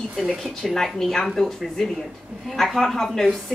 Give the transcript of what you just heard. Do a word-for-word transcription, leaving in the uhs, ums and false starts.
In the kitchen like me, I'm built resilient. I can't have no.